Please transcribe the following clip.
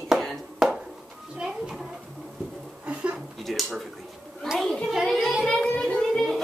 And you did it perfectly.